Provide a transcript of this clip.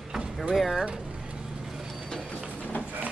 Here we are.